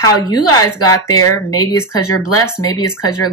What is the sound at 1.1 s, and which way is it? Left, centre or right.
Speech, centre.